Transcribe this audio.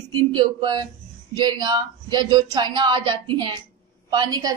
Skin के ऊपर झुर्रियाँ या जो छाइयाँ आ जाती हैं, पानी का।